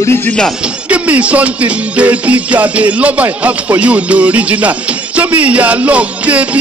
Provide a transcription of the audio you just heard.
Original. Give me something, baby girl. The love I have for you, no original. Show me your love, baby.